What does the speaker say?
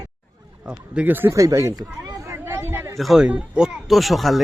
দেখি স্লিপ খাইবা কিন্তু। দেখো, অত সকালে।